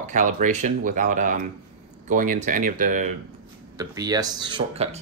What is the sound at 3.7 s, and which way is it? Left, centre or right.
Speech, centre.